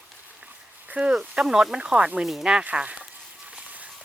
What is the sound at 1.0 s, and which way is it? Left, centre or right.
Speech, right.